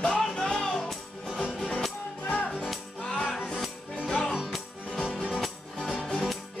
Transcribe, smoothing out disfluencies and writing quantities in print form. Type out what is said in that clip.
Oh no!